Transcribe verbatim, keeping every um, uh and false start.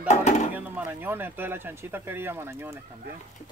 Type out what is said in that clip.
Andaba recogiendo marañones, entonces la chanchita quería marañones también.